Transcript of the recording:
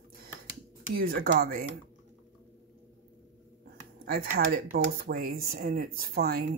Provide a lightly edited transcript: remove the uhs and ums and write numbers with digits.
Use agave. I've had it both ways and it's fine.